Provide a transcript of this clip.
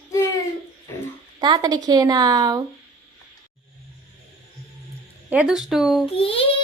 তাড়াতাড়ি খেয়ে নাও। এ দুষ্টু। কি?